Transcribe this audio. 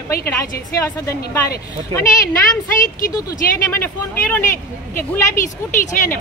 પકડા આજે સેવા સદનની બારે, અને નામ સહિત કીધું તું, જેને મને ફોન કર્યો ને કે ગુલાબી સ્કૂટી છે ને.